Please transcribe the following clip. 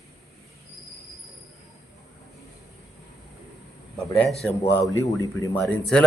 बाबड्या शंभू आवली उडी पिडी मारीन चल.